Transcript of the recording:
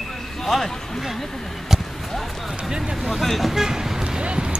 Abi.